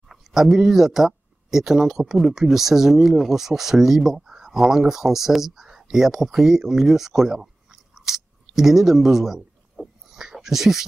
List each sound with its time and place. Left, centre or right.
0.1 s speech: centre